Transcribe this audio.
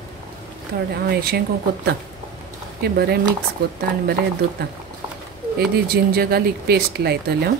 थोडें हांव अशें कोत्ता, ओके, बरें मिक्स कोत्ता आनी बरें दोता. येदी ginger garlic paste लायतलें हांव.